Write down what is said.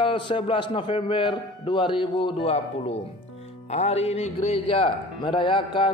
11 November 2020. Hari ini gereja merayakan